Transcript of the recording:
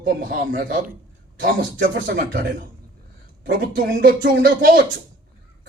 మహామేధావి Thomas Jefferson అంటాడైనా, ప్రభుత్వం ఉండొచ్చు ఉండకపోవచ్చు.